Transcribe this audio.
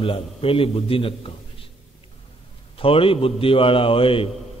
પેલી બુદ્ધિ નકામી છે. થોડી બુદ્ધિવાળા હોય.